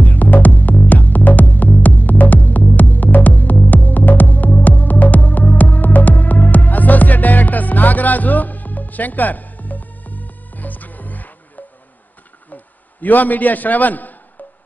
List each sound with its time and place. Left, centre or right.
0.0 s music: left
12.5 s a man's voice: left